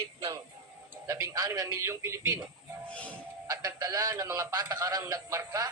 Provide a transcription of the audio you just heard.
Ng 16 na milyong Pilipino at nagdala ng mga patakarang nagmarka.